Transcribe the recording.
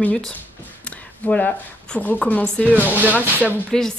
Minutes. Voilà, pour recommencer, on verra si ça vous plaît.